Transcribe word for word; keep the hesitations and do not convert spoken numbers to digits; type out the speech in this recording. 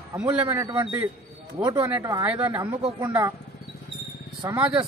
అమూల్యమైనటువంటి ఓటు అనేటువంటి ఆయుధాన్ని అమ్ముకోకుండా సమాజ.